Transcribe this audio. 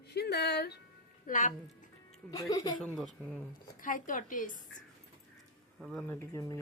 সুন্দর লাভ। দেখতে সুন্দর। খাইতো টেস্ট।